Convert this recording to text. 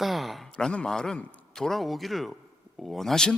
말은 돌아오기를 원하신다.